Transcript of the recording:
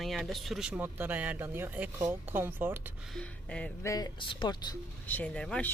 Yerde sürüş modları ayarlanıyor. Eco, Comfort ve Sport şeyleri var.